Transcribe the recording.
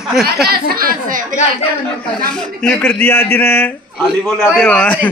ये कर दिया आदि ने। आदि बोले, आदि।